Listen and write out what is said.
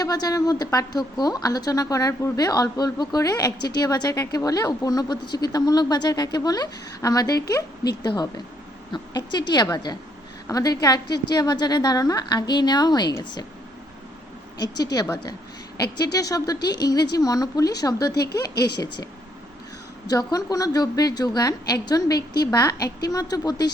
বাজারের মধ্যে পার্থক্য আলোচনা করার পূর্বে অল্প অল্প করে একচেটিয়া বাজার কাকে বলে ও পূর্ণ প্রতিযোগিতামূলক বাজার কাকে বলে আমাদেরকে লিখতে হবে। একচেটিয়া বাজার, আমাদেরকে একচেটিয়া বাজারের ধারণা আগেই নেওয়া হয়ে গেছে। একচেটিয়া বাজার, একচেটিয়া শব্দটি ইংরেজি মনোপলি শব্দ থেকে এসেছে। যখন কোনো দ্রব্যের যোগান একজন ব্যক্তি বা একটিমাত্র প্রতিষ্ঠান।